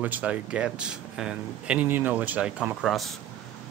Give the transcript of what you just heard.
That I get and any new knowledge that I come across.